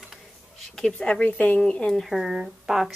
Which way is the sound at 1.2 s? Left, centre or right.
Left.